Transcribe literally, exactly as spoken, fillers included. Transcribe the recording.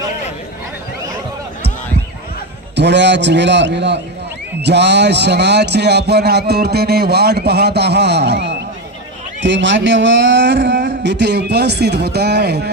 थोड्याच वेळा ज्या क्षणाची आपण आतुरतेने वाट पाहत आहात, ते मान्यवर इथे उपस्थित होत आहेत.